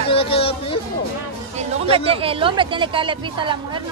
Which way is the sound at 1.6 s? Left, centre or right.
Centre.